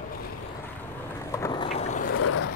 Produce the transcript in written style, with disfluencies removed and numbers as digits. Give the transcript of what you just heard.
(no speech)